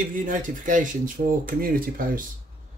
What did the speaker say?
Give you notifications for community posts.